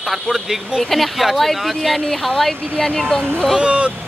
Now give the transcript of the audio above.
তারপরে দেখবো এখানে হাওয়াই বিরিয়ানির গন্ধ। তো।